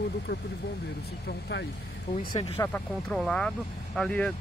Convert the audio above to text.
Corpo de Bombeiros. Então tá aí. O incêndio já está controlado. Ali.